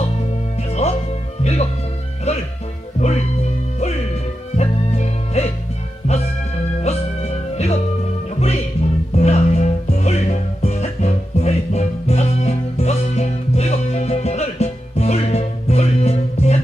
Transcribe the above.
여섯, 일곱, 여덟, 둘, 둘, 셋, 넷, 다섯, 여섯, 일곱, 옆구리. 하나, 둘, 셋, 넷, 다섯, 여섯, 일곱, 여덟, 둘, 둘, 셋.